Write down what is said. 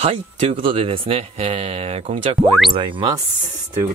はい、ということでですね、こんにちは、光栄でございます。ということ